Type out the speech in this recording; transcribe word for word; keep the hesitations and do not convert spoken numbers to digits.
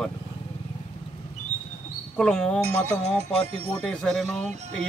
కులము, మతము, పార్టీ ఓటేసారను.